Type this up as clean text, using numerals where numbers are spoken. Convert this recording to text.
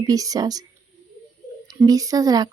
বিশ্বাস। বিশ্বাস রাখতে।